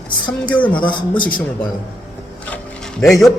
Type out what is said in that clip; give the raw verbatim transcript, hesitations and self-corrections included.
삼 개월마다 한 번씩 시험을 봐요. 내 옆.